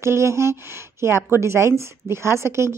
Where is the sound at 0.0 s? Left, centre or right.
Right.